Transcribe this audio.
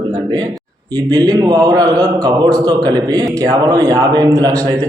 ఉందండి. ఈ బిల్డింగ్ ఓవరాల్గా కబోర్డ్స్తో కలిపి కేవలం 58 లక్షలు అయితే.